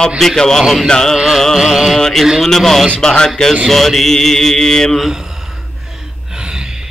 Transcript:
ربك وهم نائمون فأصبحت كالصريم.